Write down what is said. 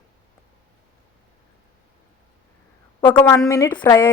ఒక 1 minute fry.